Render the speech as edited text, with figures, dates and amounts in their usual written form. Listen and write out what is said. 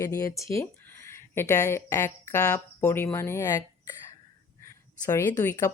দিয়েছি। এটা 1 কাপ পরিমাণে, 2 কাপ।